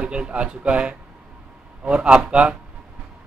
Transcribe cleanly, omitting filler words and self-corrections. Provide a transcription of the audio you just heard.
Result आ चुका है और आपका।